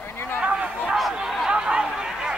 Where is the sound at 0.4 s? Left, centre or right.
Right.